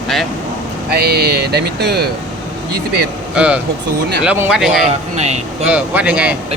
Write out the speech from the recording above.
ไหน ไอ้ diameter 21 เออ 60เนี่ย แล้วมึงวัดยังไง ตัวข้างใน เออวัดยังไง?